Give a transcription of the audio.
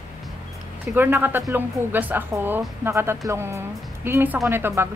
Siguro nakatatlong hugas ako, nakatatlong linis ako nito bago.